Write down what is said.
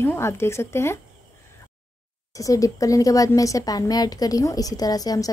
हूँ, आप देख सकते हैं। अच्छे से डिप कर लेने के बाद मैं इसे पैन में ऐड कर रही हूँ। इसी तरह से हम सब।